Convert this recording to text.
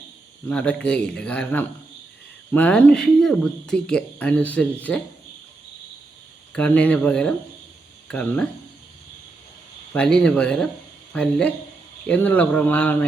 നടക്കുകയില്ല. കാരണം മാനുഷിക ബുദ്ധിക്ക് അനുസരിച്ച് കണ്ണിന് പകരം കണ്ണ്, പല്ലിന് പകരം പല്ല് എന്നുള്ള പ്രമാണമേ.